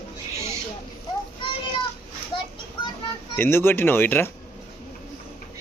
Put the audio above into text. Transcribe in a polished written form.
ఎందుకు కొట్టినావు? ఇట్రా.